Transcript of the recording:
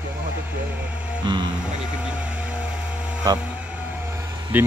เสียมาเขาจะเสียเลย อืม อันนี้ขึ้นดิน ครับ ดิน